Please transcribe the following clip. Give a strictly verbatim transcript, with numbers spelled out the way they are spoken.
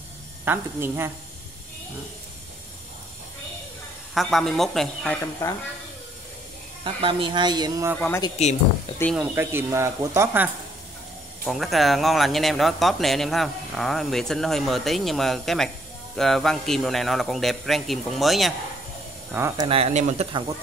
tám mươi nghìn ha. Hát ba mươi mốt này hai trăm tám mươi. Hát ba mươi hai thì em qua mấy cái kìm. Đầu tiên là một cây kìm của Top ha, còn rất là ngon lành nha anh em. Đó, Top này anh em thấy không? Đó, em vệ sinh nó hơi mờ tí nhưng mà cái mặt uh, văn kìm đồ này nó là còn đẹp, ren kìm còn mới nha. Đó, cái này anh em mình thích hàng của.